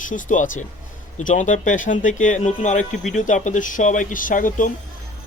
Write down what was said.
সুস্থ আছেন। তো জনতার প্যাশন থেকে নতুন আরেকটি ভিডিওতে আপনাদের সবাইকে স্বাগতম।